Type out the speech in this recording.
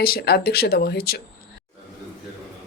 അധ്യക്ഷത വഹിച്ചു.